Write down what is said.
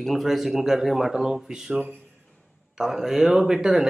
Chicken fry, chicken curry, mutton, fish ఏవో పెట్టారండి.